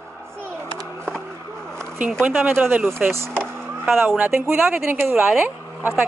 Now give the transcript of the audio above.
Sí. 50 metros de luces cada una. Ten cuidado que tienen que durar, ¿eh? Hasta